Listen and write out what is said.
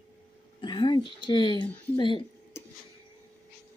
Hard to do, but.